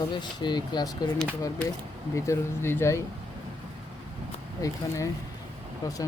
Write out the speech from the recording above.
হবে, সে ক্লাস করে নিতে পারবে। ভিতরে যদি যাই, এখানে।